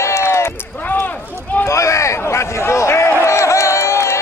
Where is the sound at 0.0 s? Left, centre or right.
Left.